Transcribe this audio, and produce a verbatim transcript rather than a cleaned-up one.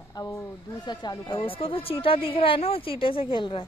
अब वो दूसरा चालू कर रहा। उसको तो चीटा दिख रहा है ना, वो चीटे से खेल रहा है।